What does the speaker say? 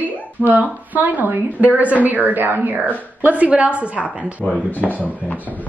Well, finally, there is a mirror down here. Let's see what else has happened. Well, you can see some paint's a bit